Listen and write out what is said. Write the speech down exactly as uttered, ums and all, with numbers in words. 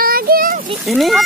Ini.